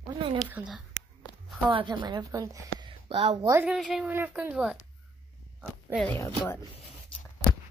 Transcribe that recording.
Where's my Nerf guns at? Oh, I put my Nerf guns. But I was gonna show you my Nerf guns, but oh, there they are. But.